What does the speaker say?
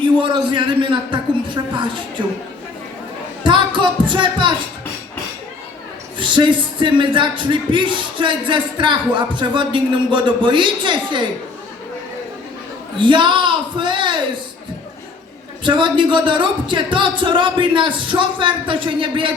I ôrŏz jadymy nad takōm przepaściōm. Takŏ przepaść! Wszyscy my zaczli piszczeć ze strachu, a przewodnik nōm gŏdŏ: „Boicie sie?” „Ja, fest!” Przewodnik gŏdŏ: „Rōbcie to, co robi nasz szofer, to sie niy